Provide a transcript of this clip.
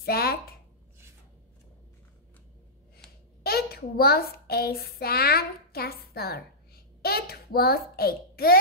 Said. It was a sand castle. It was a good.